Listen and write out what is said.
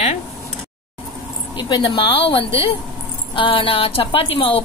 இப்போ இந்த மாவு வந்து நான் சப்பாத்தி மாவு.